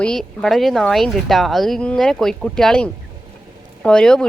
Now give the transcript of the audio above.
ഇവിടെ ഒരു നായുണ്ട് കേട്ടോ. അത് ഇങ്ങനെ കോഴിക്കുട്ടികളെയും ഓരോ.